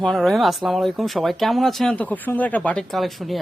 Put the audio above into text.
রহিম, আসসালামু আলাইকুম। সবাই কেমন আছেন? তো খুব সুন্দর একটা বাটিক কালেকশন নিয়ে।